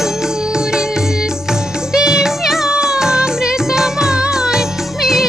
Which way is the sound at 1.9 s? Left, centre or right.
Centre.